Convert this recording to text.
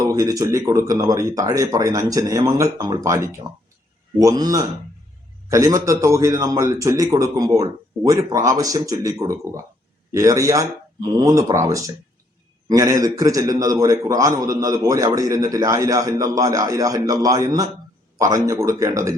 തൗഹീദ് ചൊല്ലിക്കൊടുക്കുന്നവർ ഈ താഴെ പറയുന്ന 5 നിയമങ്ങൾ നമ്മൾ പാലിക്കണം. ഒന്ന്, കലിമത്ത് തൗഹീദ് നമ്മൾ ചൊല്ലിക്കൊടുക്കുമ്പോൾ ഒരു പ്രാവശ്യം ചൊല്ലിക്കൊടുക്കുക, ഏറിയാൽ 3 പ്രാവശ്യം. ഇങ്ങനെ ദിക്ർ ചെല്ലുന്നത് പോലെ, ഖുർആൻ ഓതുന്നത് പോലെ അവിടെ ഇരുന്നിട്ട് ലാ ഇലാഹ ഇല്ലല്ലാ ലാ ഇലാഹ ഇല്ലല്ലാ എന്ന് പറഞ്ഞു കൊടുക്കേണ്ടതില്ല.